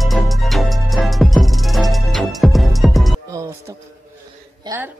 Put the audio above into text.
Oh, stop. यार।